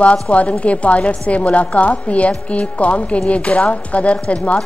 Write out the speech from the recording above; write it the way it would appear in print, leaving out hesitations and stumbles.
Squadron के pilot से मुलाकात। PAF की कौम के लिए गिरां कदर खिदमात।